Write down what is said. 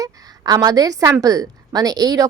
আমাদের স্যাম্পল, মানে এই রকম।